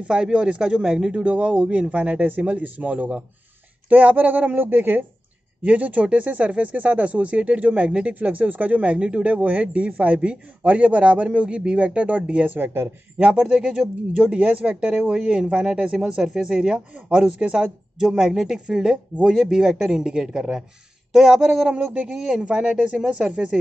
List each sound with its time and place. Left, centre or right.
0.0 s speech: centre
1.2 s speech: right
5.6 s speech: right
12.5 s speech: right
13.2 s speech: right